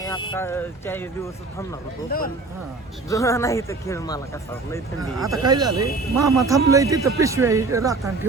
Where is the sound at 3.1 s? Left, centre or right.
Centre.